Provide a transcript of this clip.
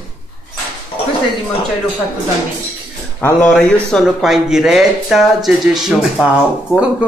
Questo è il limoncello fatto da me. Allora, io sono qua in diretta, Gegè Show Palco.